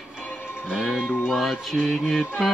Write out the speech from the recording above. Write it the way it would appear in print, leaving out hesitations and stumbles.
and watching it burn.